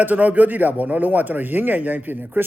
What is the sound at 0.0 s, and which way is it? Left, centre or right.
Speech, right.